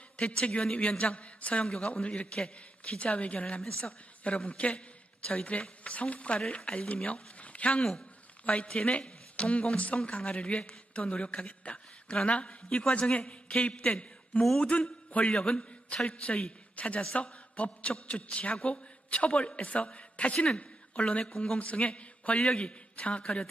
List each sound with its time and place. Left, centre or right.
0.2 s a man's voice: left
1.6 s speech: centre
1.9 s a man's voice: left
5.2 s speech: centre
5.8 s a man's voice: left
7.8 s speech: centre
8.4 s a man's voice: left
15.4 s a man's voice: centre
21.2 s speech: centre
21.6 s a man's voice: left